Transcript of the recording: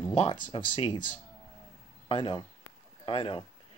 Lots of seeds. I know. I know.